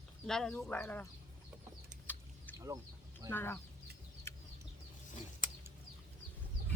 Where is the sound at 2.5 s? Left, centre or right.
Centre.